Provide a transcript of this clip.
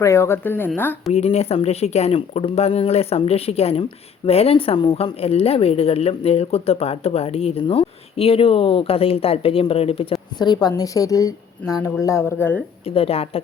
പ്രയോഗത്തിൽ നിന്ന് വീടിനെ സംരക്ഷിക്കാനും കുടുംബാംഗങ്ങളെ സംരക്ഷിക്കാനും വേലൻ സമൂഹം എല്ലാ വീടുകളിലും നിഴൽക്കുത്ത് പാട്ട് പാടിയിരുന്നു. ഈയൊരു കഥയിൽ താല്പര്യം പ്രകടിപ്പിച്ച ശ്രീ പന്നിശ്ശേരിൽ നാണുപിള്ള അവർകൾ ഇതൊരാട്ട.